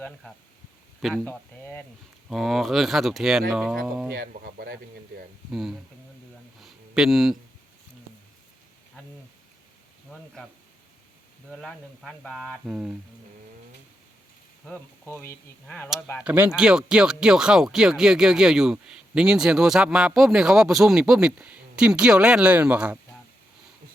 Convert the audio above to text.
อนครับ เป็น ค่าตอบแทน อ๋อเอิ้นค่าตอบแทนเนาะ ได้เป็นค่าตอบแทนบ่ครับบ่ได้เป็นเงินเดือน อืม เป็นเงินเดือนครับ เป็น อันเงินกับเดือนละ1,000 บาท อืม เพิ่มโควิดอีก500 บาท ก็แม่นเกี่ยวเกี่ยวเกี่ยวเข้าเกี่ยวเกี่ยวเกี่ยวเกี่ยวอยู่ได้ยินเสียงโทรศัพท์มาปุ๊บนี่เขาว่าประชุมนี่ปุ๊บนี่ทีมเกี่ยวแล่นเลยแม่นบ่ครับ ครับ